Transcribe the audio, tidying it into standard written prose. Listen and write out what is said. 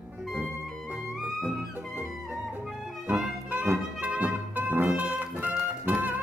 (no speech)